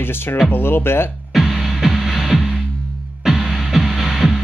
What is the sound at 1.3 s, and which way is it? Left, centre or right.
Music, centre.